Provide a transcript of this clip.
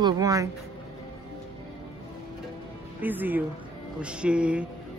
Of wine. Easy, you. Oshe.